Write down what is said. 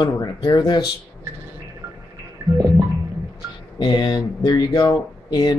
We're going to pair this. And there you go. In